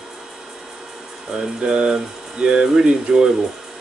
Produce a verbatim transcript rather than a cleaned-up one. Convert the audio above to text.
And um, yeah, really enjoyable.